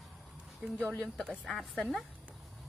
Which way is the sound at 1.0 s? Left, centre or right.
Centre.